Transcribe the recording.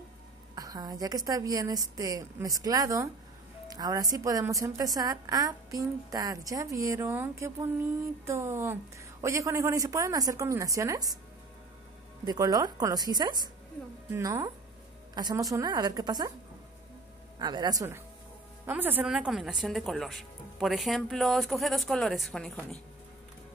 Ajá, ya que está bien mezclado, ahora sí podemos empezar a pintar. ¿Ya vieron? ¡Qué bonito! Oye, Joni, Joni, ¿se pueden hacer combinaciones de color con los gises? No. ¿No? ¿Hacemos una? A ver qué pasa. A ver, haz una. Vamos a hacer una combinación de color. Por ejemplo, escoge dos colores, Joni, Joni.